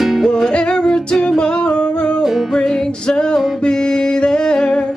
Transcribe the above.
Whatever tomorrow brings, I'll be there.